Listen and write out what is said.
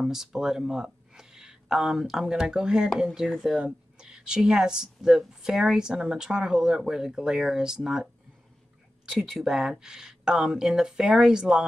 I'm going to split them up. I'm going to go ahead and do the, she has the fairies, and I'm going to try to hold it where the glare is not too bad. In the fairies line,